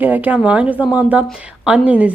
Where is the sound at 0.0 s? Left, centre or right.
Right.